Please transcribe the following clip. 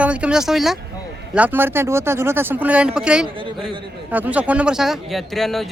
कमी जास्त होईल ना? लात मारत नाही, डुवत नाही, झुलत नाही, संपूर्ण गॅरंटी पक्की राहील. हा, तुमचा फोन नंबर सांगा. घ्या, 93.